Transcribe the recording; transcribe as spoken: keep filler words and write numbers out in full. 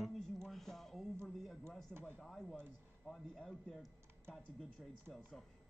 As you weren't uh, overly aggressive like I was on the out there, that's a good trade still. So.